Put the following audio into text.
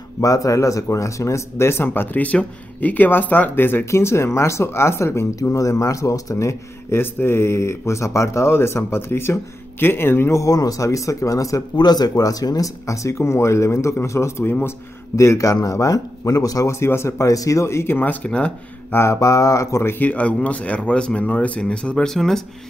Va a traer las decoraciones de San Patricio y que va a estar desde el 15 de marzo hasta el 21 de marzo. Vamos a tener este pues apartado de San Patricio, que en el mismo juego nos avisa que van a ser puras decoraciones, así como el evento que nosotros tuvimos del carnaval. Bueno, pues algo así va a ser parecido y que más que nada va a corregir algunos errores menores en esas versiones.